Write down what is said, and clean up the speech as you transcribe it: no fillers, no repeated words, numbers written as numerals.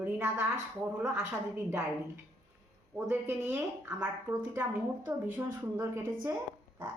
রীনা দাস, ওর হলো আশা দিদির ডায়েরি। ওদেরকে নিয়ে আমার প্রতিটা মুহূর্ত ভীষণ সুন্দর কেটেছে। তা।